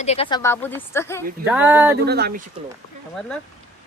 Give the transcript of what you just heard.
ते कसा बाबू दिसतोय. जादू. आम्ही शिकलो, समजलं?